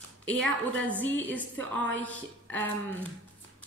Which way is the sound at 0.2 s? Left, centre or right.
Centre.